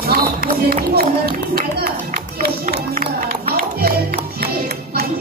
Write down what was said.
好，目前经过我们的平台的，就是我们的桃园市环。